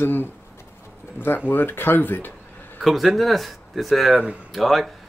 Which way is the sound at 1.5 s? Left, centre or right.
Left.